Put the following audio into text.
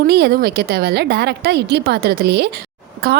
துணி எதுவும் வைக்க தேவையில்ல. டேரெக்டாக இட்லி பாத்திரத்துலேயே.